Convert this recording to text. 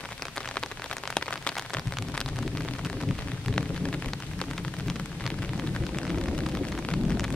(no speech)